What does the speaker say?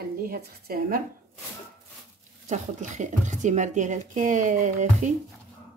خليها تختمر، تاخذ الاختمار ديالها الكافي.